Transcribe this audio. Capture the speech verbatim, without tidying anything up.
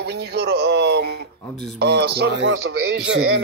When you go to um, I'm just being uh, certain quiet. parts of Asia and